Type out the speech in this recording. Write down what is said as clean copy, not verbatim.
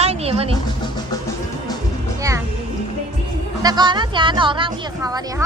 ได้นี่มานี่ เนี่ย แต่ก่อนถ้าเสียอันออกทางพี่เขาวันนี้เขา